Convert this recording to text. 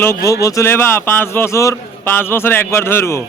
লোক বলছিল এবা 5 বছর, 5 বছর একবার ধরবো।